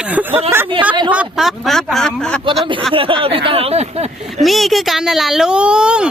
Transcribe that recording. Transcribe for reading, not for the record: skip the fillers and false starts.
คนนั้นไม่มีอะไรลุง คนนั้นมีตาหำ มีคือกันนั่นล่ะลุง